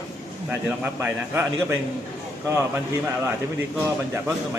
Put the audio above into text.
ได้เดี๋ยวลองรับไปนะก็อันนี้ก็เป็นก็บางทีมันเราอาจจะไม่ดีก็บัญญัติเพราะสมัย